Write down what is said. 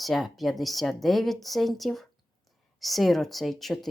59 центів. Сир оцей 4.